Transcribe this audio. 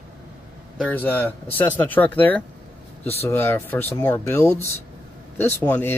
There's a Cessna truck there, just for some more builds. This one